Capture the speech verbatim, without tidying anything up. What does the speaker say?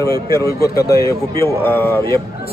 Первый год, когда я ее купил, я